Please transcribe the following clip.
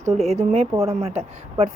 தூள் எதுவுமே போட மாட்டேன். பட்.